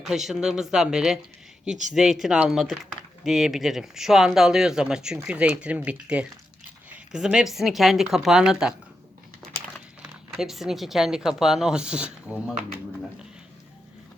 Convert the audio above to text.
Taşındığımızdan beri hiç zeytin almadık diyebilirim. Şu anda alıyoruz ama çünkü zeytinim bitti. Kızım hepsini kendi kapağına tak. Hepsininki kendi kapağına olsun. Olmaz birbirine.